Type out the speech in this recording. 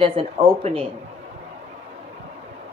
As an opening.